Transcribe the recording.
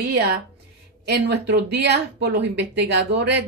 En nuestros días por los investigadores.